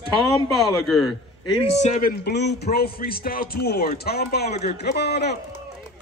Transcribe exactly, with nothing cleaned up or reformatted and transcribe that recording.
Tom Bolliger, eighty-seven Blue Pro Freestyle Tour. Tom Bolliger, come on up.